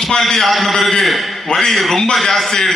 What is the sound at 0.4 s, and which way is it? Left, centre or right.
A man's voice, centre.